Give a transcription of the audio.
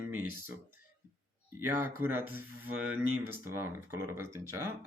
Miejscu. Ja akurat nie inwestowałem w kolorowe zdjęcia.